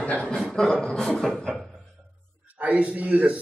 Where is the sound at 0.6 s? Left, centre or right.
Centre.